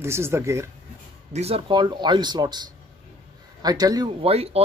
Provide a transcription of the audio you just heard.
This is the gear. These are called oil slots. I tell you why.